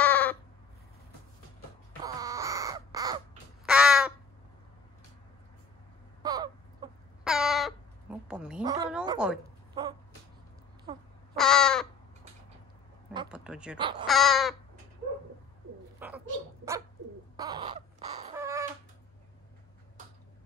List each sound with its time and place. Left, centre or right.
0.0 s a sound: centre
2.0 s crow: centre
6.2 s a sound: centre
11.3 s crow: centre
13.1 s a sound: centre
13.7 s speech: centre
14.0 s crow: centre
16.0 s bird: centre
17.4 s crow: centre